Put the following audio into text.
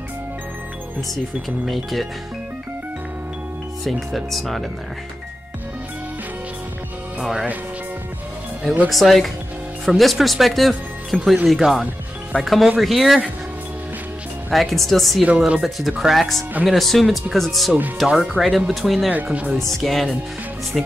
and see if we can make it think that it's not in there. Alright. It looks like, from this perspective, completely gone. If I come over here, I can still see it a little bit through the cracks. I'm going to assume it's because it's so dark right in between there, it couldn't really scan and think.